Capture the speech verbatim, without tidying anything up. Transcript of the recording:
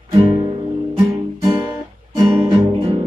(no speech)